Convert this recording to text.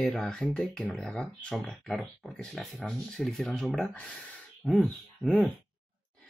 A gente que no le haga sombra, claro, porque si le hicieran sombra.